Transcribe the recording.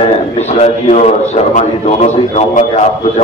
मिश्रा जी और शर्मा जी दोनों से ही कहूंगा कि आप तो जब।